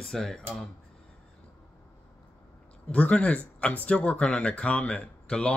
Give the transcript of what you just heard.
Say, I'm still working on the comment, the long.